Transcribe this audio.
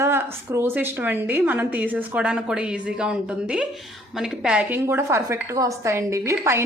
Screw system అండి, మనం తీసేసుకోవడానికి కూడా ఈజీగా ఉంటుంది. మనకి ప్యాకింగ్ కూడా పర్ఫెక్ట్గా వస్తాయండి ఇవి. పైన.